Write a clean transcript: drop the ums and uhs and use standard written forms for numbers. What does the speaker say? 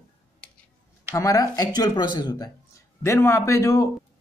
हमारा actual process होता है। Then वहाँ पे जो